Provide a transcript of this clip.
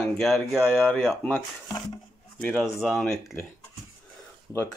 Gergi ayarı yapmak biraz zahmetli. Bu da